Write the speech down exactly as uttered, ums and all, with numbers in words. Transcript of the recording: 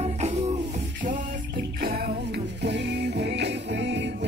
Just a cloud away, way, way, way.